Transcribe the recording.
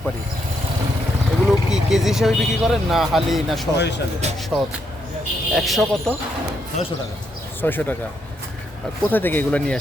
পারি। এগুলো কি কেজি হিসাবে বিক্রি করেন না হালি না শত? শত। 100 কত? 600 টাকা। 600 টাকা। আর কোথা থেকে এগুলো নিয়ে?